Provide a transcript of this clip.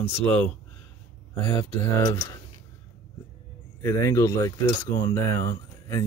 Slow. I have to have it angled like this going down, and